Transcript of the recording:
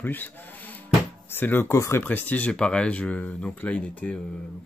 C'est le coffret Prestige et pareil, donc là il était.